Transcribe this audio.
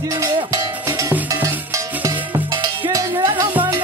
(no speech)